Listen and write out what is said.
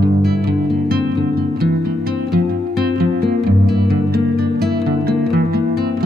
(no speech)